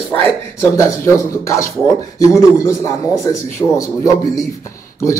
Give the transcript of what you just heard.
Fine. Sometimes you just want to catch fun, even though we know it's not nonsense you show us, we just believe. We